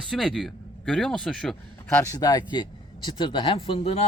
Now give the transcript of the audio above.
Ediyor. Görüyor musun şu karşıdaki çıtırda hem fındığını